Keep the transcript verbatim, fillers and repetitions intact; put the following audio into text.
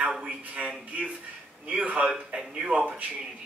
How we can give new hope and new opportunity.